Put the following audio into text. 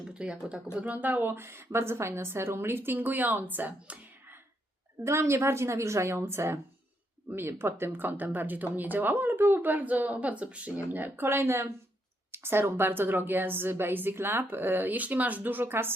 Żeby to jako tako wyglądało. Bardzo fajne serum, liftingujące. Dla mnie bardziej nawilżające. Pod tym kątem bardziej to mnie działało, ale było bardzo, bardzo przyjemne. Kolejne serum bardzo drogie z Basic Lab. Jeśli masz dużo kasy,